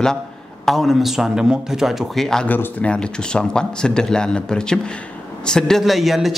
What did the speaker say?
ብላ አሁንም እሷን ደግሞ ተጯጩሄ አገር ውስጥ ነው ያለችው። እሷ እንኳን ስደት ላይ አልነበረችም። ስደት ላይ ያለች።